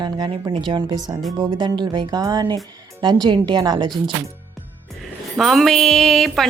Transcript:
కానీ ఇప్పుడు నిజం అనిపిస్తుంది. భోగిదండలు వేయగానే లంచ్ ఏంటి అని ఆలోచించాను. మమ్మీ.